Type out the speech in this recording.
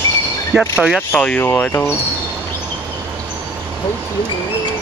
一對一對喎都。好姊妹。